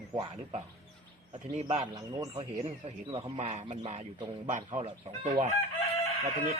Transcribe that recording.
กว่าหรือเปล่า แล้วทีนี้บ้านหลังโน้นเขาเห็นว่าเขามามันมาอยู่ตรงบ้านเขาละสองตัว แล้วทีนี้